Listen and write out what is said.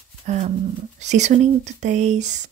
Seasoning to taste.